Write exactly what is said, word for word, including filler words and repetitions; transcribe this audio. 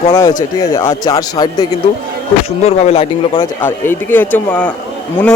করা হয়েছে, ঠিক আছে। আর চার সাইড দিয়ে কিন্তু খুব সুন্দরভাবে লাইটিংগুলো করা হয়েছে। আর এইদিকেই হচ্ছে মনে।